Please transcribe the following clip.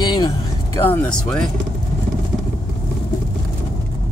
Gone this way.